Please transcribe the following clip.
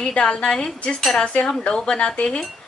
डालना है। जिस तरह से हम डो बनाते हैं।